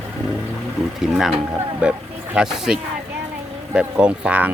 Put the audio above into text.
โอ้ดูที่นั่งครับ แบบคลาสสิก แบบกองฟาง